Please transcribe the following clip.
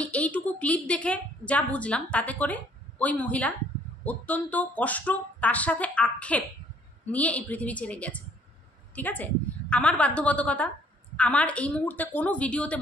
এইটুকু ক্লিপ দেখে যা বুঝলাম তাতে করে ওই মহিলা অত্যন্ত কষ্ট, তার সাথে আক্ষেপ নিয়ে এই পৃথিবী ছেড়ে গেছে। ঠিক আছে, আমার বাধ্যবাধকতা, আমার এই মুহূর্তে কোনো ভিডিওতে।